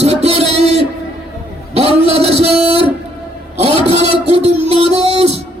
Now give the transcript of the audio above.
করি বাংলাদেশের 18 কোটি মানুষ।